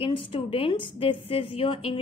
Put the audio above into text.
Students, this is your English.